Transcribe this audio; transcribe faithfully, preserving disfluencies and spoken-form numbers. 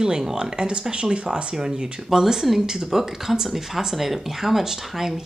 One, and especially for us here on YouTube. While listening to the book, it constantly fascinated me how much time